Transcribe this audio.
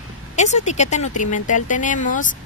En su etiqueta nutrimental tenemos